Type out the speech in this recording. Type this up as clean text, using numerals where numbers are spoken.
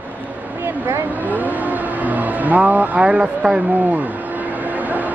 We in Burnley. Now Ayala Sky Mall.